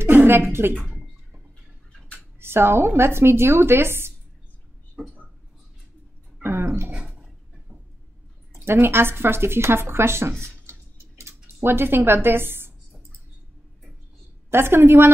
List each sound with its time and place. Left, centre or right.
0.0 s a woman's voice: right
2.4 s speech: right
6.5 s dog: right
6.9 s a sound: centre
8.7 s speech: right
10.4 s tick-tock: right
11.6 s speech: right
14.5 s speech: right